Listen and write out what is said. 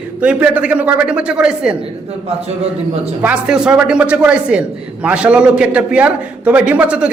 তো এই পেয়ারটা থেকে আপনি কয়বার ডিম বাচ্চা করাইছেন? এটা তো 5-6 বার ডিম বাচ্চা। 5 থেকে 6 বার ডিম বাচ্চা করাইছেন। মাশাআল্লাহ, লক্ষ্যে একটা পেয়ার। তো ভাই, ডিম বাচ্চা তো।